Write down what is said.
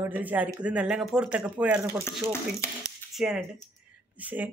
വിചാരിക്കുന്നത്. നല്ല അങ്ങ് പുറത്തൊക്കെ പോയായിരുന്നു കുറച്ച് ഷോപ്പിംഗ് ചെയ്യാനായിട്ട്. പക്ഷേ.